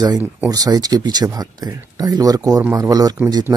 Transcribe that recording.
Design और size के पीछे भागते हैं। टाइल वर्क और मार्बल वर्क में जितना।